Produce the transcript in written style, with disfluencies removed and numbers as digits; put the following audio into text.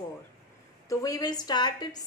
4. So we will start its.